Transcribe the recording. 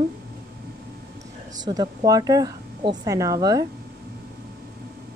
So the quarter of an hour.